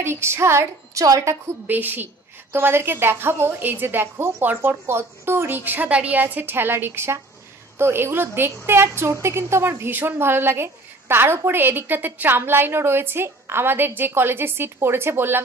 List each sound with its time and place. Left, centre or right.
0.0 s a woman's voice: right
1.7 s a woman's voice: right